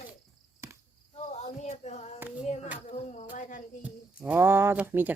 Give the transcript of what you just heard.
โทรเอาเมียไปเอาเมียมาไปห้องหมอไว้ทันที อ๋อมีจัก